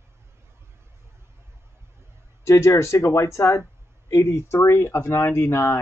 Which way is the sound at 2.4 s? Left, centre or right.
Left.